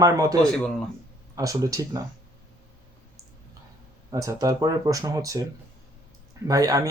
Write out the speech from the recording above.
মতে পসিবল না। আসলে ঠিক না। আচ্ছা, তারপরের প্রশ্ন হচ্ছে, ভাই আমি